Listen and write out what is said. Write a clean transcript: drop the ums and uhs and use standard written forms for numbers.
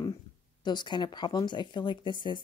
those kind of problems. I feel like this is